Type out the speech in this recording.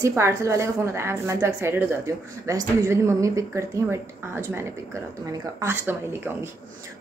इसी पार्सल वाले का फ़ोन आता है, मैं तो एक्साइटेड हो जाती हूँ। वैसे तो usually mummy pick करती हैं, बट आज मैंने पिक करा, तो मैंने कहा आज तो मैं लेके आऊँगी।